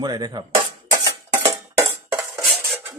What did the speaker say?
บ่ได้เด้อครับ